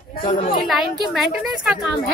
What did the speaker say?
की लाइन की मेंटेनेंस का काम है।